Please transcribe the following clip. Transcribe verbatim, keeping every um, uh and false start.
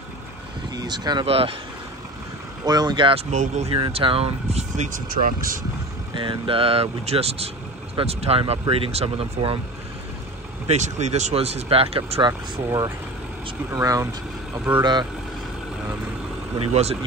He's kind of a oil and gas mogul here in town, fleets of trucks, and uh, we just spent some time upgrading some of them for him. Basically, this was his backup truck for scooting around Alberta um, when he wasn't